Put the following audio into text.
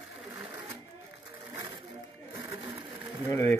Primero le